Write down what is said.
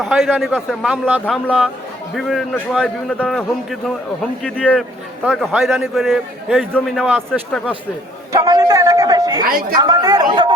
হয়রানি করছে, মামলা ধামলা, বিভিন্ন সময় বিভিন্ন ধরনের হুমকি হুমকি দিয়ে তাদেরকে হয়রানি করে এই জমি নেওয়ার চেষ্টা করছে। সম্মানিত এলাকাবাসী, আমাদের।